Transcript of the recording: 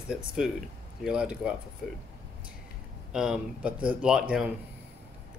It's food. You're allowed to go out for food. But the lockdown